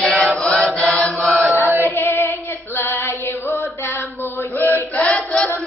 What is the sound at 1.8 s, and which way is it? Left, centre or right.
Female singing, left.